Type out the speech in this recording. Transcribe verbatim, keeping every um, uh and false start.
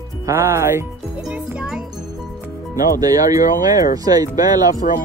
Hi. Is this dark? No, they are your own air. Say Bella from.